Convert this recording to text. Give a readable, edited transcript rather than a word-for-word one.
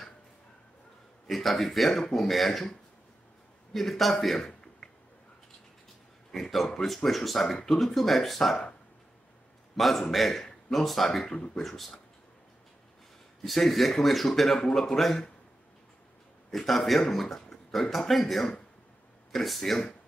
Ele está vivendo com o médium e ele está vendo tudo. Então, por isso que o Exu sabe tudo que o médium sabe. Mas o médium não sabe tudo que o Exu sabe. E sem dizer que o Exu perambula por aí. Ele está vendo muita coisa. Então ele está aprendendo, crescendo.